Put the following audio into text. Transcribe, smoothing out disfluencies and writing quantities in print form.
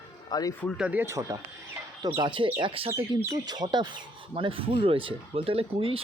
আর এই ফুলটা দিয়ে ছটা। তো গাছে একসাথে কিন্তু ছটা মানে ফুল রয়েছে, বলতে গেলে 20।